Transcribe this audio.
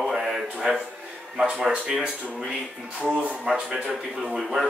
To have much more experience, to really improve much better people who will work.